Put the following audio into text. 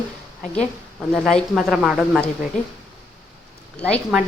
ಹಾಗೆ ಒಂದು ಲೈಕ್ ಮಾತ್ರ ಮಾಡೋದು ಮರಿಬೇಡಿ. ಲೈಕ್ ಮಾಡಿ.